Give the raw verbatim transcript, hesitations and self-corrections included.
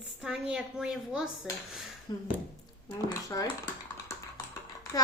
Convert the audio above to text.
Stanie jak moje włosy. No, mieszaj.